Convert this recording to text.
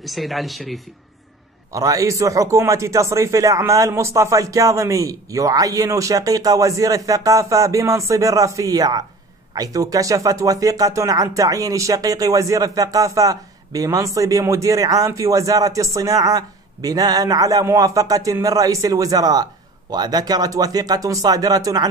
السيد علي الشريفي. رئيس حكومة تصريف الأعمال مصطفى الكاظمي يعين شقيق وزير الثقافة بمنصب رفيع، حيث كشفت وثيقة عن تعيين شقيق وزير الثقافة بمنصب مدير عام في وزارة الصناعة بناء على موافقة من رئيس الوزراء. وذكرت وثيقة صادرة عن